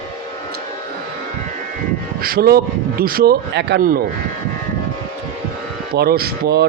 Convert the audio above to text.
শ্লোক 251। পরস্পর।